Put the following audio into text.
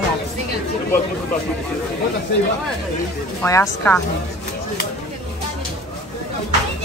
Olha as carnes.